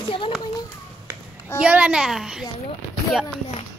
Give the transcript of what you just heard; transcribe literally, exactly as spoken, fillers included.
Siapa namanya? Yolanda. Ya, Yolanda.